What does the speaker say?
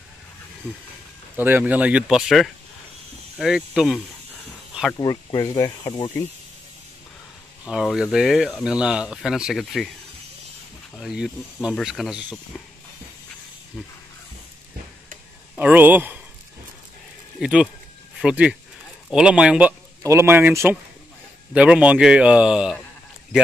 Tate ami khan la youth pastor ekdom hard work kuri ase tai, hard working. Aro yate ami khan la finance secretary, youth members khan ase sob. Aro etu Fruity, Ola Mayang ba, Ola Mayang Imsong. Tai para moikhan ke dia.